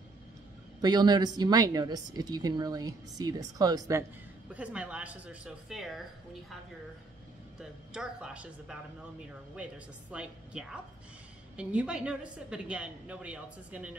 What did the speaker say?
But you'll notice, you might notice if you can really see this close, that because my lashes are so fair, when you have the dark lashes about a millimeter away, there's a slight gap. And you might notice it, but again, nobody else is gonna